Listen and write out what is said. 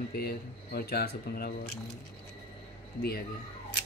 Ampere और 415 वाट में दिया गया।